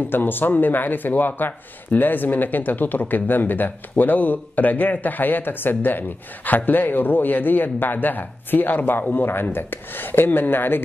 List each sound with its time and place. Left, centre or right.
0.1 s speech: left